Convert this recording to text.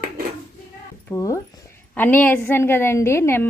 ఉప్పు అన్నీ వేసేసాను కదండి.